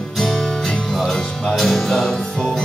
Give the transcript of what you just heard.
Because my love for